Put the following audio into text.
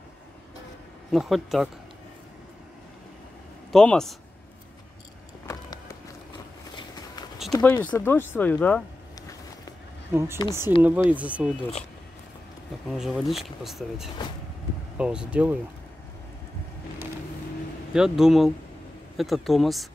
Ну, хоть так. Томас? Че ты боишься дочь свою, да? Очень сильно боится свою дочь. Так, нужно водички поставить. Паузу делаю. Я думал, это Томас.